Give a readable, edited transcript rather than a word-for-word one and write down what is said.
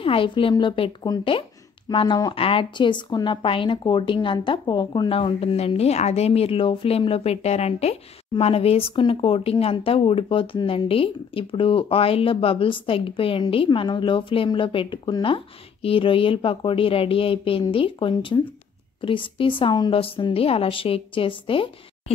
High ఫ్లేమ్లో పెట్టుకుంటే మనం యాడ్ చేసుకున్న పైన కోటింగ్ అంతా పోకుండా ఉంటుందండి. అదే మీరు లో ఫ్లేమ్లో పెట్టారంటే మనం వేసుకున్న కోటింగ్ అంతా ఊడిపోతుందండి. ఇప్పుడు ఆయిల్లో బబుల్స్ తగ్గిపోయండి. మనం లో ఫ్లేమ్లో పెట్టుకున్న ఈ రొయ్యల పకోడీ రెడీ అయిపోయింది. కొంచెం క్రిస్పీ సౌండ్ వస్తుంది అలా షేక్ చేస్తే.